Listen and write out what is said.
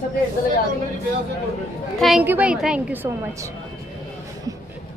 Thank you Bhai, thank you so much.